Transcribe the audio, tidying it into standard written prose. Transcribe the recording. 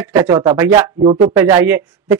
कैसे होता है भैया, यूट्यूब पे जाइए। देखिए।